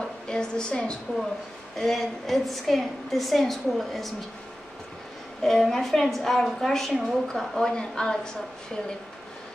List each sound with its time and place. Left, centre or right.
0.3 s a woman's voice: centre
1.8 s a woman's voice: centre
5.4 s a woman's voice: centre
7.5 s a woman's voice: centre